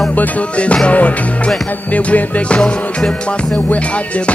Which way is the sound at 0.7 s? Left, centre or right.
Left.